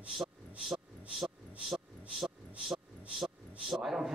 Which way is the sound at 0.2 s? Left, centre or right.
Centre.